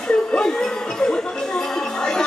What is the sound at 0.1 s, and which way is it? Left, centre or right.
Music, centre.